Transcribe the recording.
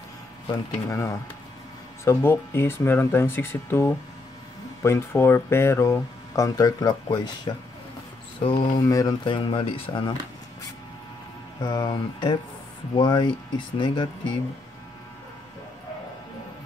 Konting ano. Sa book is meron tayong 62.4 pero counterclockwise siya. So, meron tayong mali sa ano. Fy is negative.